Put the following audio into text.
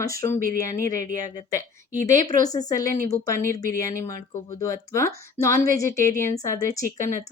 Mushroom biryani ready ಆಗುತ್ತೆ. ಇದೇ ಪ್ರೋಸೆಸ್ಸಲ್ಲೇ ನೀವು ಪನ್ನೀರ್ ಬಿರಿಯಾನಿ ಮಾಡ್ಕೋಬೋದು, ಅಥವಾ ನಾನ್ ವೆಜಿಟೇರಿಯನ್ಸ್ ಆದರೆ ಚಿಕನ್ ಅಥವಾ.